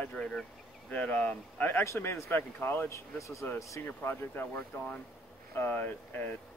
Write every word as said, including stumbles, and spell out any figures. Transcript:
Dehydrator that um, I actually made this back in college. This was a senior project I worked on uh, at